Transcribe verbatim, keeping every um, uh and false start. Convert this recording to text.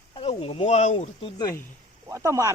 અરે ઊંઘમાં આ ઉઠતું જ નહીં. ઓ તો માર.